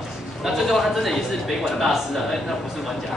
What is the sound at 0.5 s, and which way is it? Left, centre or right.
A man's voice, centre.